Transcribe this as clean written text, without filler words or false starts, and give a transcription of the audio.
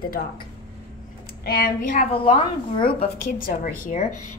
The dock. And we have a long group of kids over here.